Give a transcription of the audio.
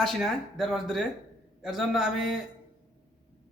আসি না 1.5 মাস ধরে, এর জন্য আমি।